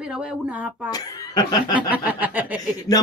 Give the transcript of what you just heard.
We una hapa. Na.